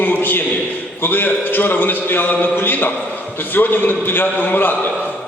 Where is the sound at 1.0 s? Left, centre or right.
Left.